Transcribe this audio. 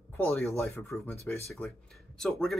Quality of life improvements, basically. So we're going to